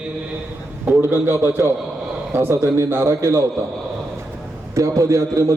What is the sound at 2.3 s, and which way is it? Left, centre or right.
A man's voice, right.